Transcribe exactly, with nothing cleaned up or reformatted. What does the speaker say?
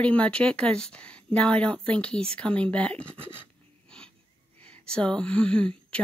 Pretty much it, because now I don't think he's coming back. So,